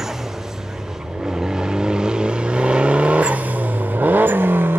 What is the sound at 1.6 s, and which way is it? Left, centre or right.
Vehicle, centre.